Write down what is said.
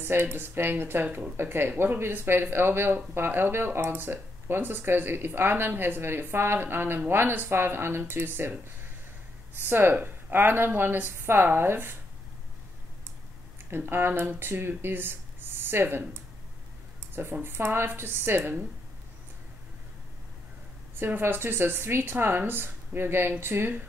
Say displaying the total. Okay, what will be displayed if LBL by LBL answer? Once this goes, if inum has a value of 5 and inum 1 is 5 and inum 2 is 7. So inum 1 is 5 and inum 2 is 7. So from 5 to 7, 7 5 2, so it's 3 times we are going to